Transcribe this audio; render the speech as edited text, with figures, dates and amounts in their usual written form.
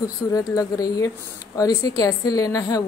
खूबसूरत लग रही है। और इसे कैसे लेना है।